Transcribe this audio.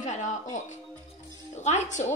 Like that, look. It lights up.